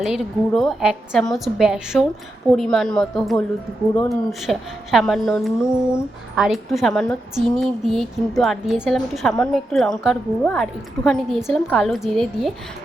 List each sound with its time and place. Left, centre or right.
0.0 s a woman's voice: centre